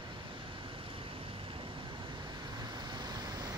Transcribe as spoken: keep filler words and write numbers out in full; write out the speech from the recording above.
(no speech)